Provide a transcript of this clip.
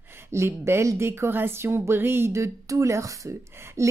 Les belles décorations brillent de tout leur feu.